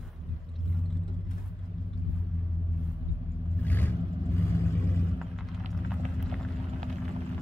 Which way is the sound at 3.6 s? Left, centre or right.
Centre.